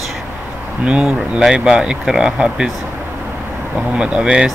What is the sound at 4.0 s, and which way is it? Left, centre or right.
Speech, centre.